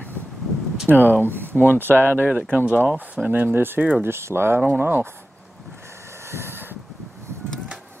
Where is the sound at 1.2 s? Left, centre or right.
Right.